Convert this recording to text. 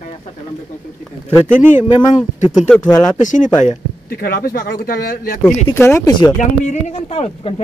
Rekayasa dalam rekonstruksi benteng. Berarti ini memang dibentuk dua lapis ini, Pak, ya? Tiga lapis, Pak, kalau kita lihat gini. Tiga lapis ya? Yang miring ini kan talud, bukan.